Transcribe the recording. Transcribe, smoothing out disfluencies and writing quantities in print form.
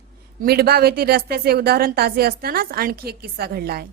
मिठबाव येथील रस्त्याचे उदाहरण ताजे असतानाच आणखी एक किस्सा घडला आहे.